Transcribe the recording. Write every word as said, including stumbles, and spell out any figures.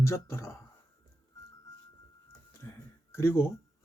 던졌더라. 네. 그리고.